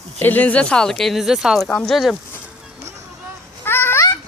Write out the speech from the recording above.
Elinize sağlık, elinize sağlık amcacığım.